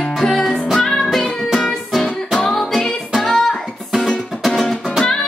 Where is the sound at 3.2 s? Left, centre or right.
Centre.